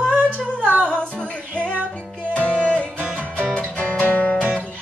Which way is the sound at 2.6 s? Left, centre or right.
Left.